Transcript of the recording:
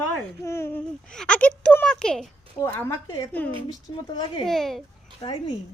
হয়। আগে তোমাকে। ও আমাকে এত মিষ্টি মতো লাগে? হ্যাঁ। তাই নি?